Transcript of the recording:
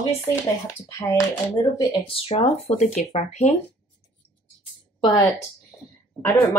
Obviously, they have to pay a little bit extra for the gift wrapping, but I don't